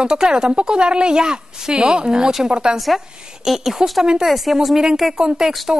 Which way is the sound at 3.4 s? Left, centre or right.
Centre.